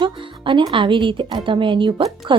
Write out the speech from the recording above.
અને આવી રીતે તમે એની ઉપર.